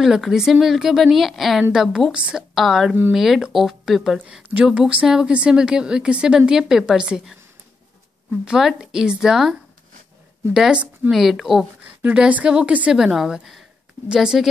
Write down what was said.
लकड़ी से मिलकर बनी है। And the books are made of paper. जो बुक्स हैं वो किससे मिलके, किससे बनती है? पेपर से। What is the desk made of? जो डेस्क है वो किससे बना हुआ है? जैसे कि।